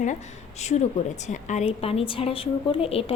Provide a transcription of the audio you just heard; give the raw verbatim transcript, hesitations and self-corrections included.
শুরু করেছে। আর এই পানি ছাড়া শুরু করলে এটা।